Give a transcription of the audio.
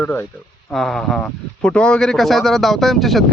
आहे. हां हां हां फुटवा वगैरे कसा आहे जरा दावताय आमच्या शेतकरी.